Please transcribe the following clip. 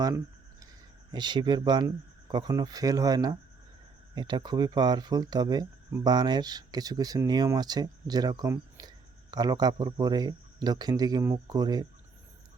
বান, এই শিবের বান কখনো ফেল হয় না, এটা খুবই পাওয়ারফুল। তবে বানের কিছু কিছু নিয়ম আছে, যেরকম কালো কাপড় পরে দক্ষিণ দিকে মুখ করে।